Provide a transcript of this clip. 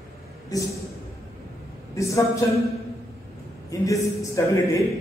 Disruption in this stability.